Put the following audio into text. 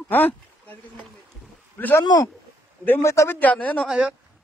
Ha? Bilisan mo. Hindi mo may tawid dyan. Ayan o, ayan.